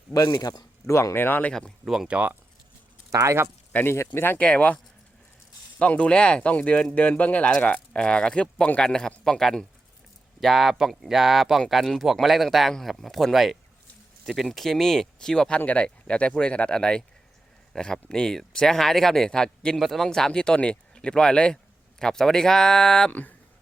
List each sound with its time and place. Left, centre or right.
0.1 s speech: left
0.9 s speech: left
1.8 s speech: centre
2.1 s speech: right
3.1 s speech: right
3.8 s speech: left
4.4 s speech: centre
5.8 s speech: centre